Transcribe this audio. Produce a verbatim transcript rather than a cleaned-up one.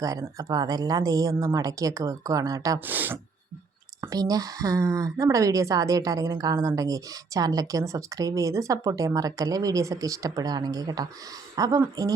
അപ്പോൾ അതെല്ലാം ദേ ഒന്ന് മടക്കിയൊക്കെ വെക്കുവാണ് കേട്ടോ. പിന്നെ നമ്മുടെ വീഡിയോസ് ആദ്യമായിട്ട് ആരെങ്കിലും കാണുന്നുണ്ടെങ്കിൽ ചാനലൊക്കെ ഒന്ന് സബ്സ്ക്രൈബ് ചെയ്ത് സപ്പോർട്ട് ചെയ്യാൻ മറക്കല്ലേ, വീഡിയോസൊക്കെ ഇഷ്ടപ്പെടുകയാണെങ്കിൽ കേട്ടോ. അപ്പം ഇനി.